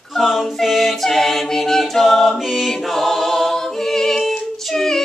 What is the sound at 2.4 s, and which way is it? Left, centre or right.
Music, centre.